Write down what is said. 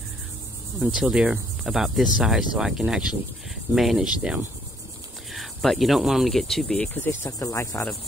until they're about this size so I can actually manage them. But you don't want them to get too big because they suck the life out of